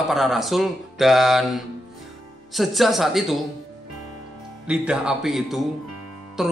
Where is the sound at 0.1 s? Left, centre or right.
Centre.